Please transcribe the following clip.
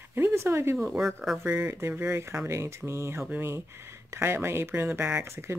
And even some of my people at work are very accommodating to me, helping me tie up my apron in the back, so I couldn't.